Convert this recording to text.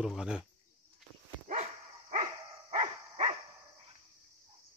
ろがね。